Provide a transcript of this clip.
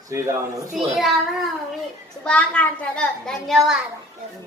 శ్రీరామనవమి. శ్రీరామనవమి శుభాకాంక్షలు. ధన్యవాదాలు.